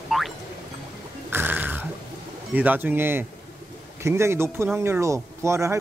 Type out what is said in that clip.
이 나중에 굉장히 높은 확률로 부화를 할.